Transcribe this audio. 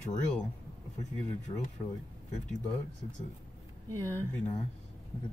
Drill. If we could get a drill for like $50, it'd be nice. Like a